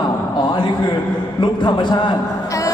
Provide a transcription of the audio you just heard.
อ๋อ อันนี้คือลุคธรรมชาติ